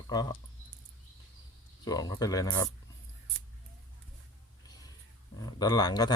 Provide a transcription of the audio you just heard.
ก็ สวมเข้าไปเลยนะครับ ด้านหลังก็